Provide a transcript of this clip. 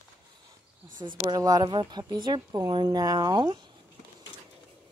This is where a lot of our puppies are born now.